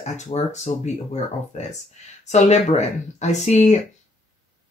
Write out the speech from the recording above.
At work, so be aware of this. So Libra, I see.